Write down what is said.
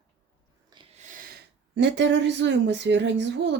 Не тероризуємо свій організм голодом.